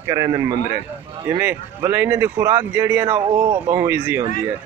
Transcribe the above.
کریندن مندرے۔ ایویں ولا انہاں دی خوراک جیڑھی ہے نا، او ٻہوں ایزی ہوندی ہے۔